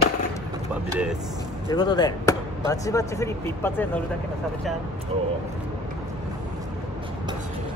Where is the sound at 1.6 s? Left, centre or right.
Centre.